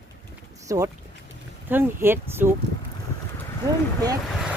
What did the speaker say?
สด เทิงเห็ดสุก เทิงเห็ด